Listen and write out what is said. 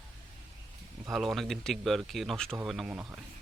ভালো, অনেকদিন টিকবে আর কি, নষ্ট হবে না মনে হয়।